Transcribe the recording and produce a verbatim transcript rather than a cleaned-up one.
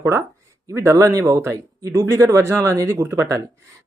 కూడా ఇవి డల్ అనేవి అవుతాయి. ఈ డూప్లికేట్ ఒరిజినల్ అనేది గుర్తుపట్టాలి.